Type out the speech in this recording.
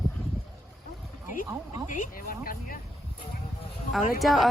เอาแล้วเจ้า